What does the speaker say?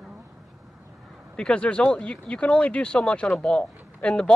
Because there's only you can only do so much on a ball, and the ball.